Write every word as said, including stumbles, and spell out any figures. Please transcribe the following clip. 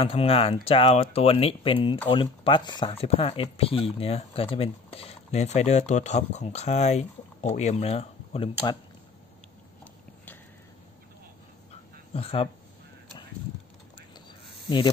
ทำงานจะเอาตัวนี้เป็น Olympus สามสิบห้า เอส พี เนี่ยก็จะเป็น rangefinder ตัวท็อปของค่าย โอ เอ็ม นะ Olympus นะครับ นี่เดี๋ยว